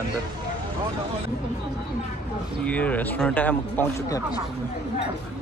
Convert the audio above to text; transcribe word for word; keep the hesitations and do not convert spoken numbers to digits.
अंदर। ये रेस्टोरेंट है, हम पहुंच चुके हैं।